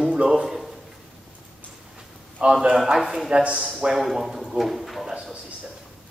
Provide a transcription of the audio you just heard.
Love it. And I think that's where we want to go for Dassault Systèmes.